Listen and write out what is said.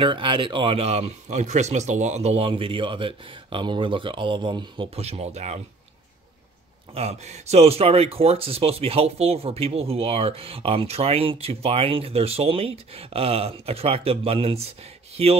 At it on Christmas, the long video of it. When we look at all of them, we'll push them all down. So strawberry quartz is supposed to be helpful for people who are trying to find their soulmate, attract abundance, heal.